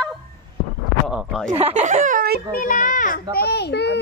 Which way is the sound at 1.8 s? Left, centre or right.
Right.